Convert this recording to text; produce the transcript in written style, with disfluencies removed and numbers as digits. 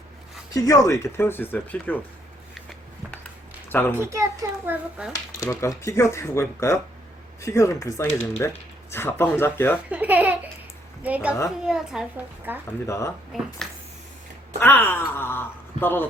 피규어도 이렇게 태울 수 있어요. 피규어도. 자, 그럼 우리 피규어 태우고 해볼까요? 그럴까요? 피규어 태우고 해볼까요? 피규어 좀 불쌍해지는데. 자, 아빠 먼저 할게요. 네. 내가 자. 피규어 잘 볼까? 갑니다. 네. 아! 떨어졌다.